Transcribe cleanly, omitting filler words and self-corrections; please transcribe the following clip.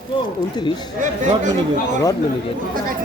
29 rod Miniket.